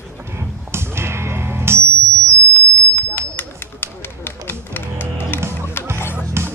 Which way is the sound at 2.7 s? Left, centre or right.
Left.